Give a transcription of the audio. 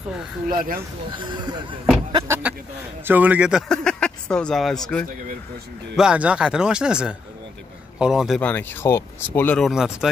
Suvlarni ham Cho'milib ketadi. Stop заводской. Berib qo'yishim kerak. Bu Andijon qayerning mashinasi? Qo'rg'ontepa. Qo'rg'ontepaniki. Xo'p, spoiler o'rnatibdi.